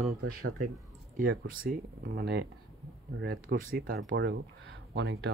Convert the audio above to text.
সাথে ইয়া করছি, মানে র্যাত করছি, তারপরেও অনেকটা।